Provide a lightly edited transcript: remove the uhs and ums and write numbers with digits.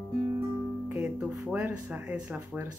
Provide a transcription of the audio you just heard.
Que tu fuerza es la fuerza.